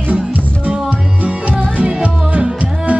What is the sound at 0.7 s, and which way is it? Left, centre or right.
Music, right.